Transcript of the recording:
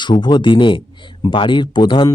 শুভ দিনে বাড়ির প্রধান।